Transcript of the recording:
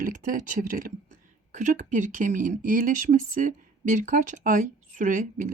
Birlikte çevirelim. Kırık bir kemiğin iyileşmesi birkaç ay sürebilir.